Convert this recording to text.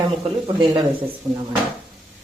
ముక్కలు ఇప్పుడు దీనిలో వేసేసుకుందామండి.